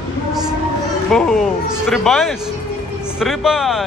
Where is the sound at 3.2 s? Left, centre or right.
Centre.